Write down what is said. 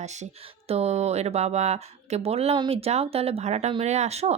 আসি। তো এর বাবাকে বললাম আমি, যাও তাহলে ভাড়াটা মেরে আসো।